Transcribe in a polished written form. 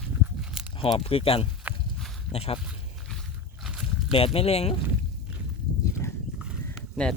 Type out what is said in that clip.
หอบคือกัน นะครับ แดดไม่แรงนะ แดด